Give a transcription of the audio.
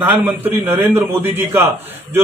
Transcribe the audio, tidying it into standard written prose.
प्रधानमंत्री नरेंद्र मोदी जी का जो।